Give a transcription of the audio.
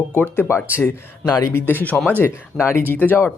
করতে পারছে। নারী বিদ্বেষী সমাজে নারী জিতে যাওয়ার।